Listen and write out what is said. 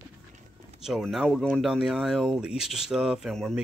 So now we're going down the aisle, the Easter stuff, and we're